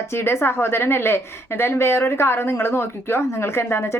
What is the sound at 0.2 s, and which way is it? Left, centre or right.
A woman's voice, left.